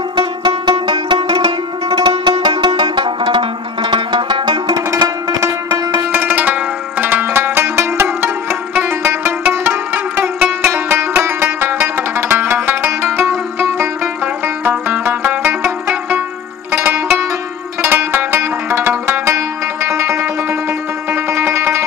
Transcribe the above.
(no speech)